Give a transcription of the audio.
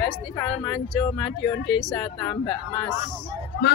Festival Manco Madiun Desa Tambakmas.